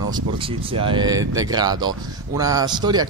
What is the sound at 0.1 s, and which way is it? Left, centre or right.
Speech, centre.